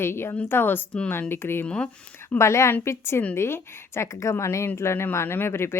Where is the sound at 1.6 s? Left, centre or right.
Centre.